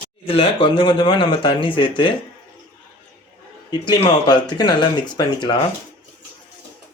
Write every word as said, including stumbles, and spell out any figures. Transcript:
இதில் கொஞ்சம் கொஞ்சமாக நம்ம தண்ணி சேர்த்து இட்லி மாவு பதத்துக்கு நல்லா மிக்ஸ் பண்ணிக்கலாம்.